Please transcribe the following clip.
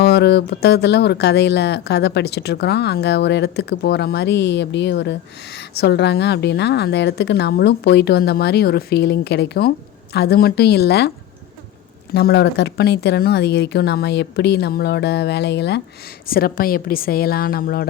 ஒரு புத்தகத்தில் ஒரு கதை படிச்சிட்ருக்குறோம். அங்கே ஒரு இடத்துக்கு போகிற மாதிரி அப்படியே ஒரு சொல்கிறாங்க அப்படின்னா அந்த இடத்துக்கு நம்மளும் போயிட்டு வந்த மாதிரி ஒரு ஃபீலிங் கிடைக்கும். அது மட்டும் இல்லை, நம்மளோட கற்பனை திறனும் அதிகரிக்கும். நம்ம எப்படி நம்மளோட வேலைகளை சிறப்பாக எப்படி செய்யலாம், நம்மளோட.